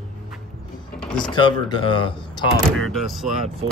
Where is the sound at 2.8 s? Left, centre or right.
Centre.